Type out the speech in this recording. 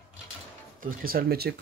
तो उसके साथ में चेक।